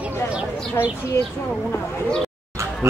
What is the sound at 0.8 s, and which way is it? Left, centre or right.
Speech, left.